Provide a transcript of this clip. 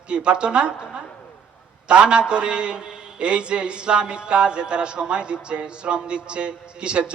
কি পারতো না? তা না করে এই যে ইসলামিক কাজে তারা সময় দিচ্ছে, শ্রম দিচ্ছে, কিসের?